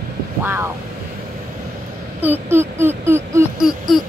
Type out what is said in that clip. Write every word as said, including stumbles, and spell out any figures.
Wow. Mm, mm, mm, mm, mm, mm, mm.